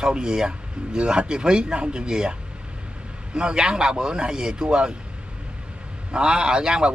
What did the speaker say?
Thôi đi về à, vừa hết chi phí nó không chịu về à. Nó gán 3 bữa nó hay về chú ơi. Đó, ở gán 3.